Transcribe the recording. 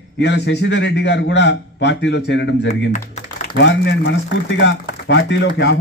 ఇవాళ శశిధర్ రెడ్డి గారు కూడా పార్టీలో చేరడం జరిగింది. వారిని నేను మనస్ఫూర్తిగా పార్టీలోకి